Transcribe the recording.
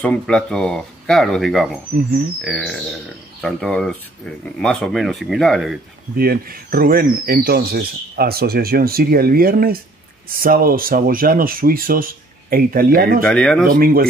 Son platos caros, digamos. Están todos más o menos similares, ¿viste? Bien. Rubén, entonces, Asociación Siria el viernes, sábado saboyanos, suizos e italianos, domingo el